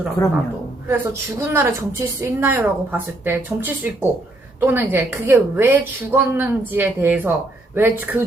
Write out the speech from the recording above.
그럼요. 나도. 그래서 죽은 날을 점칠 수 있나요? 라고 봤을 때 점칠 수 있고, 또는 이제 그게 왜 죽었는지에 대해서 왜 그